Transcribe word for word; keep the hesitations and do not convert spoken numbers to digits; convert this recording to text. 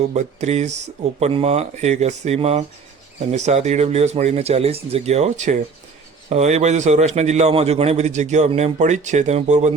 બત્રીસ ઓપનમાં, એક એસસીમાં અને સાત ઈડબ્લ્યુએસ મળીને ચાલીસ જગ્યાઓ છે. એ બાજુ સૌરાષ્ટ્રના જિલ્લાઓમાં હજુ ઘણી બધી જગ્યાઓ એમને એમ પડી જ છે. તમે પોરબંદર.